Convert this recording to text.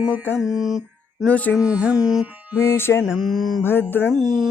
ముఖం నృసింహం భీషణం భద్రం.